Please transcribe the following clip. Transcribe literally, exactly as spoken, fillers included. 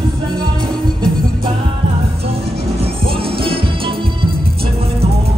De tu corazón, porque no se bueno.